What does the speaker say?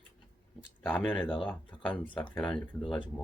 라면에다가 닭가슴살 계란 이렇게 넣어가지고.